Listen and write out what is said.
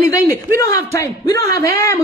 Kanitha-inĩ. We don't have time, we don't have.